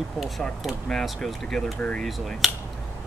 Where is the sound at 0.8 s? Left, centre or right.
Centre.